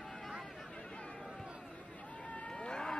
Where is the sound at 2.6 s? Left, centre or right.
Centre.